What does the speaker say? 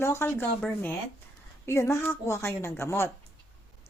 Local government, yun, makakakuha kayo ng gamot.